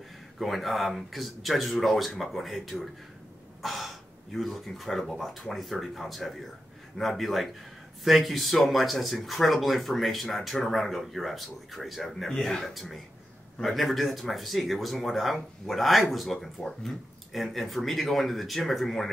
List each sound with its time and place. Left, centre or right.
0.4 s speech: centre